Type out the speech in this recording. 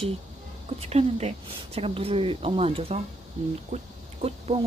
꽃이 폈는데 제가 물을 너무 안 줘서 꽃봉.